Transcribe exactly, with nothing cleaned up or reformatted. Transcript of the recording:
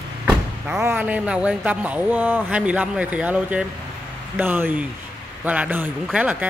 Đó, anh em nào quan tâm mẫu hai mươi lăm này thì alo cho em. Đời và là đời cũng khá là cao.